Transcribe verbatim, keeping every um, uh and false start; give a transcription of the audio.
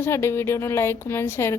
ساڈی ویڈیو نوں like, comment, share.